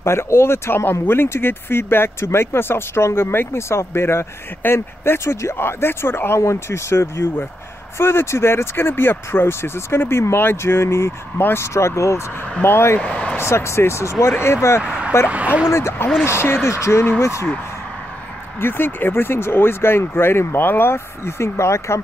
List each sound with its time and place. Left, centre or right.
0.0 s speech: left
12.6 s speech: left
13.0 s a sound: centre
13.4 s speech: left
14.8 s speech: centre
15.7 s speech: left
18.6 s speech: left